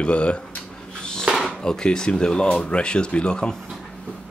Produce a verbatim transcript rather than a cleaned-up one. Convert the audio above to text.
River. Okay, seems to have a lot of rashes below. Come.